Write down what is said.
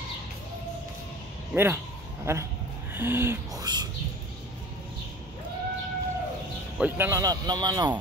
Mira, mira. Oye, no, no, no, no, mano.